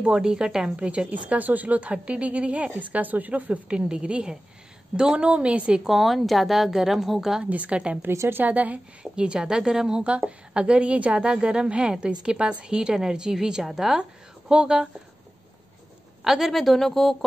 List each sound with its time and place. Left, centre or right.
0.0 s a woman's voice: centre
0.7 s a woman's voice: right
2.9 s a woman's voice: right
5.9 s a woman's voice: centre
7.4 s a woman's voice: right
9.0 s a woman's voice: centre
14.5 s a woman's voice: centre
16.3 s a woman's voice: centre